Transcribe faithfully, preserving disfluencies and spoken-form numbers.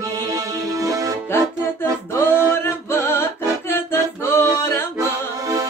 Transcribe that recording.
Как это здорово, как это здорово.